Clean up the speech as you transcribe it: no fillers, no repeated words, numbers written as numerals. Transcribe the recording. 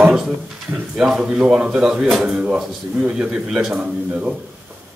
Άλλωστε, οι άνθρωποι λόγω ανωτέρας βίας δεν είναι εδώ αυτή τη στιγμή, όχι γιατί επιλέξαν να μην είναι εδώ.